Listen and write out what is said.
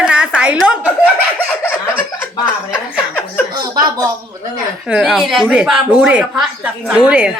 นาสายลุง บ้าไปแล้วนะสามคนนั่นน่ะ เออบ้าบอหมดแล้วเนี่ย เออเอาดูดิดูดิ พระจัด ดูดิ